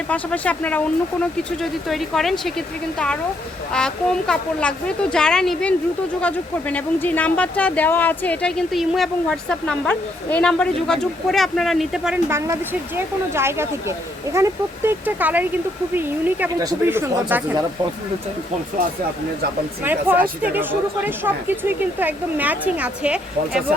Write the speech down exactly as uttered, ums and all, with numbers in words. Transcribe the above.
পাশাপাশি আপনারা অন্য কোনো কিছু যদি তৈরি করেন, সেক্ষেত্রে কিন্তু আরও কম কাপড় লাগবে। তো যারা নেবেন দ্রুত যোগাযোগ করবেন এবং যে নাম্বারটা দেওয়া আছে এটাই কিন্তু ইমো এবং হোয়াটসঅ্যাপ নাম্বার। এই নাম্বারে যোগাযোগ করে আপনারা নিতে পারেন বাংলাদেশের যে কোনো জায়গা থেকে। এখানে প্রত্যেকটা কালারই কিন্তু খুবই ইউনিক এবং খুবই এটার সাথে কিন্তু ফলস আছে, সুন্দর দেখেন। যারা ফলস নিতে চান ফলসও আছে, আপনি জাপান মানে ফলস থেকে শুরু করে সব কিছুই কিন্তু একদম ম্যাচিং আছে। ফলস আছে। এবং।